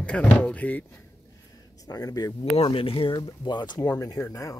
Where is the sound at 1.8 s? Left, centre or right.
Left.